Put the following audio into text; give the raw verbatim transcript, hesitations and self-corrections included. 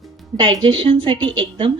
डायजेशनसाठी एकदम.